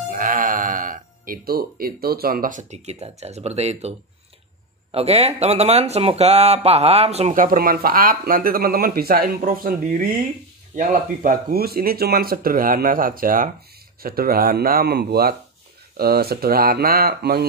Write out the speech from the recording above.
Nah, itu contoh sedikit aja seperti itu. Oke, teman-teman, semoga paham, semoga bermanfaat. Nanti teman-teman bisa improve sendiri yang lebih bagus. Ini cuman sederhana saja, sederhana membuat, sederhana.